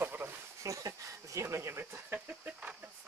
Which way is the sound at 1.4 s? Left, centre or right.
Right.